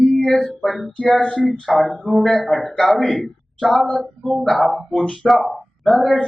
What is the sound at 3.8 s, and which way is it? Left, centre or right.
A man's voice, centre.